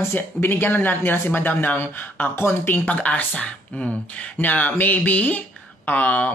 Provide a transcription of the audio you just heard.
Binigyan lang nila si Madam ng konting pag-asa. Na maybe,